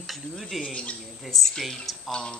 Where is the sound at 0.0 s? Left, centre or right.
Centre.